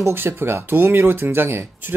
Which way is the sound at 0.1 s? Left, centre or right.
Right.